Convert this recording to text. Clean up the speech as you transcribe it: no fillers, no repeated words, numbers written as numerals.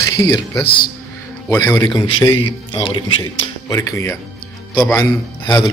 اخير بس، والحين اوريكم شيء، اوريكم اياه. طبعا هذا.